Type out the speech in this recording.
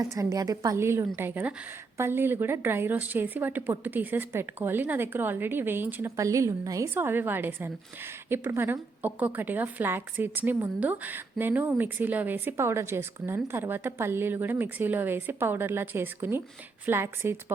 అండి, అదే పల్లీలు ఉంటాయి కదా, పల్లీలు కూడా డ్రై రోస్ట్ చేసి వాటి పొట్టు తీసేసి పెట్టుకోవాలి. నా దగ్గర ఆల్రెడీ వేయించిన పల్లీలు ఉన్నాయి, సో అవి వాడేసాను. ఇప్పుడు మనం ఒక్కొక్కటిగా ఫ్లాక్స్ సీడ్స్ని ముందు నేను మిక్సీలో వేసి పౌడర్ చేసుకున్నాను. తర్వాత పల్లీలు కూడా మిక్సీలో వేసి పౌడర్లా చేసుకుని ఫ్లాక్స్ సీడ్స్.